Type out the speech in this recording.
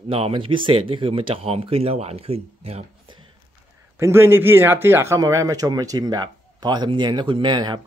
หน่อมันพิเศษก็คือมันจะหอมขึ้นและหวานขึ้นนะครับ เพื่อนๆพี่ๆนะครับที่อยากเข้ามาแวะมาชมมาชิมแบบพอสำเนียงและคุณแม่นะครับ